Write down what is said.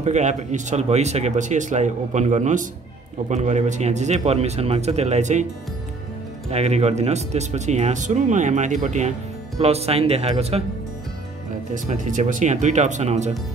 तपाईँको app install भइसकेपछि यसलाई ओपन गर्नुहोस्। ओपन गरेपछि यहाँ जे जे पर्मिसन माग्छ त्यसलाई चाहिँ एग्री गरिदिनुहोस्। त्यसपछि यहाँ सुरुमा यहाँ माथिपट्टि यहाँ प्लस साइन देखाएको छ, त्यसमा थिचेपछि यहाँ दुईवटा अप्सन आउँछ।